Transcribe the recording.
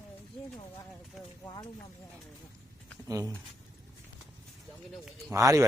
ရင်းတော့ကဝါလို့မှမရဘူး။ อืมငါးတွေ။